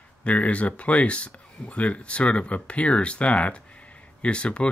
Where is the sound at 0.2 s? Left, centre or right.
Left.